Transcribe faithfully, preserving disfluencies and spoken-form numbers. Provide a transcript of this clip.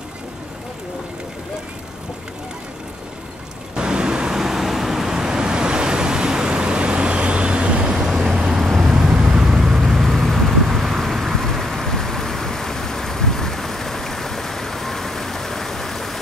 (no speech)